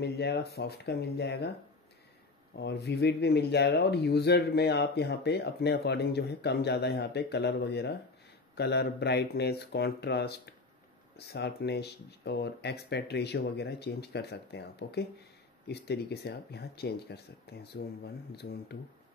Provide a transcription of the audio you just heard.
मिल जाएगा, सॉफ्ट का मिल जाएगा और विविड भी मिल जाएगा। और यूज़र में आप यहाँ पे अपने अकॉर्डिंग जो है कम ज़्यादा यहाँ पे कलर वगैरह, colour, brightness, contrast, sharpness और एस्पेक्ट रेशियो वगैरह चेंज कर सकते हैं आप। ओके, इस तरीके से आप यहाँ चेंज कर सकते हैं। Zoom 1, zoom 2।